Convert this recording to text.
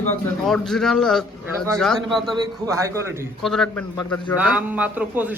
Original. এটা পাকিস্তানি বাগদাদি, খুব high quality. কত রাখবেন বাগদাদি জোড়াটা? দাম মাত্র 25।